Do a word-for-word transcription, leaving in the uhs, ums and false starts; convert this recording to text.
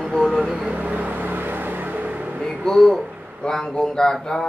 Puluh niki niku langkung kathah.